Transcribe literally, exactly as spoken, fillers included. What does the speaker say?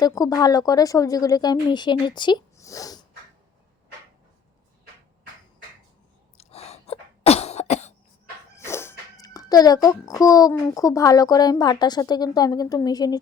তো খুব ভালো করে সবজিগুলিকে আমি মিশিয়ে নিচ্ছি। তো দেখো খুব খুব ভালো করে আমি ভাতটার সাথে কিন্তু আমি কিন্তু মিশিয়ে নিচ্ছি।